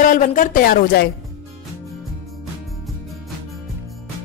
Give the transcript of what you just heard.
Oil बनकर तैयार हो जाए।